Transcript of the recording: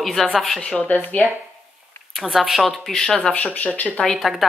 Iza zawsze się odezwie, zawsze odpisze, zawsze przeczyta i tak dalej.